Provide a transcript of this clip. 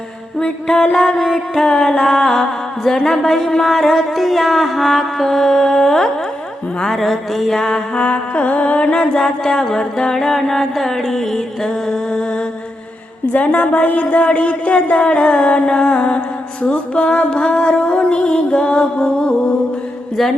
विठ्ठला विठ्ठला जनाबाई मारतिया हाक, मारतिया हाक न जात्यावर दळण दळीत. जनाबाई दळीते दळण सूप भरुनी गहू.